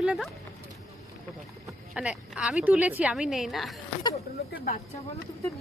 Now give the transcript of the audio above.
তুলে দাও, মানে আমি তুলেছি, আমি নেই না। ছোট লোকের বাচ্চা বলো তুমি তো।